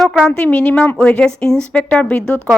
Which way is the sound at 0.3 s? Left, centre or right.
Centre.